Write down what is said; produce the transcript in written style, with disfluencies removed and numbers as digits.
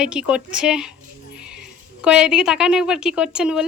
কি করছে? কই এদিকে তাকান একবার, কি করছেন বলে।